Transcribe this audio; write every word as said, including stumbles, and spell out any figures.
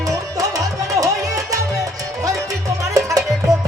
ঊর্ধ্ব ভাজন হয়ে যাবে, ভয় কি তোমার থাকে?